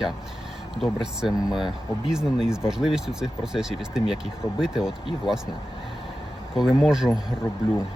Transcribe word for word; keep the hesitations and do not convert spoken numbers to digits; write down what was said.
Я добре з цим е, обізнаний, з важливістю цих процесів і з тим, як їх робити. От і, власне, коли можу, роблю.